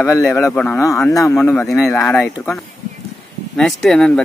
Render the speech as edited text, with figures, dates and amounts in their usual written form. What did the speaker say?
Level எவ்வளோ போனாலும் அந்த அமௌண்ட்டும் பார்த்தீங்கன்னா இதில் ஆட் ஆகிட்டு இருக்கும். நெக்ஸ்ட் என்னென்னு.